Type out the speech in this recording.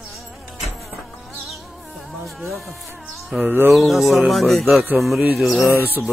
دا وګوره، بس دا کمرې دي، دا هر څه.